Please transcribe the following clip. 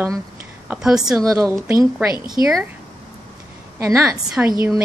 I'll post a little link right here. And that's how you